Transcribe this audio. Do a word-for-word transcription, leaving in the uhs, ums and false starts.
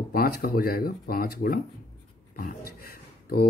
पाँच का हो जाएगा पाँच गुणा पाँच। तो।